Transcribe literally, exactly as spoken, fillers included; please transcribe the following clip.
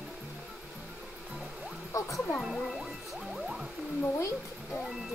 Oh, come on, Moink and.